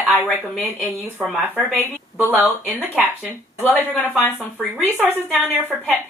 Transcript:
I recommend and use for my fur baby below in the caption, as well as you're going to find some free resources down there for pet